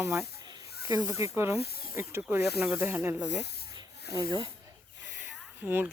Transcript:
আমায়, কিন্তু কি করুম, একটু করি আপনাকে দেখানোর লগে। এই যে মুরগি।